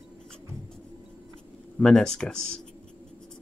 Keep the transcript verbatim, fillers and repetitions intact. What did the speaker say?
Meniscus.